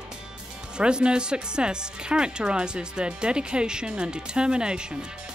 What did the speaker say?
Fresno's success characterizes their dedication and determination.